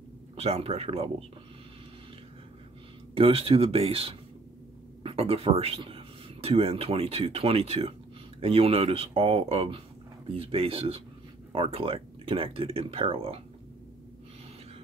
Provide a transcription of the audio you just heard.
Sound pressure levels. Goes to the base of the first 2N2222, and you'll notice all of these bases are connected in parallel.